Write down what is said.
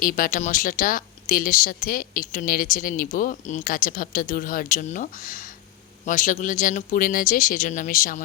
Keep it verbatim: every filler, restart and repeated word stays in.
এই বাটা মশলাটা তেলের সাথে একটু নেড়েচেড়ে নিব কাঁচা ভাবটা দূর হওয়ার জন্য। মশলাগুলো যেন পুড়ে না যায় সেজন্য আমি সামান্য।